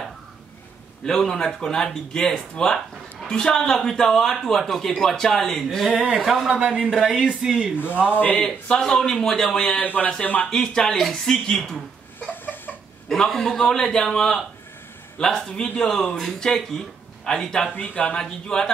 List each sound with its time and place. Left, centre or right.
1.0 s a man's voice: centre
5.9 s speech: centre
7.7 s speech: left
8.6 s a man's voice: centre
9.8 s speech: left
10.5 s a man's voice: centre
12.2 s a sound: left
13.1 s a man's voice: centre
17.8 s speech: left
18.1 s a man's voice: centre